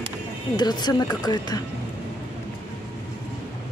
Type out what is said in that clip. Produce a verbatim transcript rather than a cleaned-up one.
Драцена какая-то.